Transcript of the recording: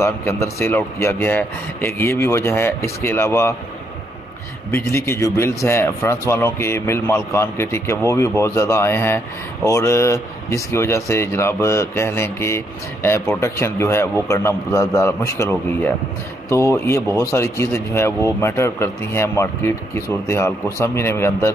के अंदर sell out किया गया है। एक ये भी वजह है। इसके अलावा बिजली के जो बिल्स हैं फ्रांस वालों के, मिल मालकान के, ठीक है, वो भी बहुत ज़्यादा आए हैं और जिसकी वजह से जनाब कह लें कि प्रोटेक्शन जो है वो करना ज़्यादा मुश्किल हो गई है। तो ये बहुत सारी चीज़ें जो है वो मैटर करती हैं मार्केट की सूरत हाल को समझने के अंदर।